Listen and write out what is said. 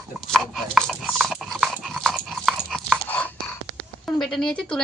বেটে নিয়েছি, তুলে।